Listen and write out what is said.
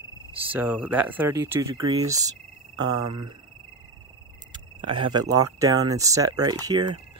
So that 32 degrees, I have it locked down and set right here.